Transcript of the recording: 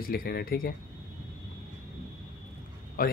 लिख लेना, ठीक है। और।